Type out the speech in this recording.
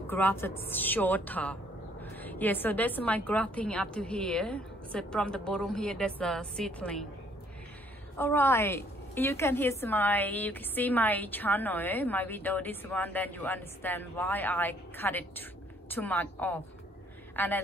Grafted shorter. Yeah, so that's my grafting up to here. So from the bottom here, that's the seedling. All right, you can see my channel, my video, this one, then you understand why I cut it too much off. And then